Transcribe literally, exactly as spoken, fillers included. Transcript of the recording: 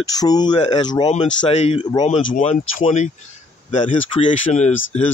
True that, as Romans say, Romans one twenty, that his creation is his.